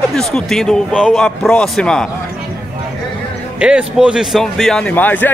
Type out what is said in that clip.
Discutindo a próxima exposição de animais. E